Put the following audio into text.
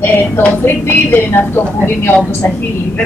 Το 3D δεν είναι αυτό που δίνει όγκο στα χείλη.